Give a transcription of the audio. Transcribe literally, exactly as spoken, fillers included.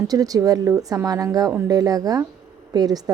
అంచులు చివర్లు సమానంగా ఉండేలాగా పేరుస్తారు.